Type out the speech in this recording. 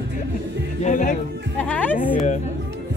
Yeah, it has. It has? Yeah.